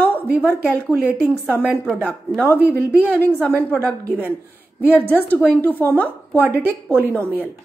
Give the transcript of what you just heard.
We were calculating sum and product. Now we will be having sum and product given. We are just going to form a quadratic polynomial.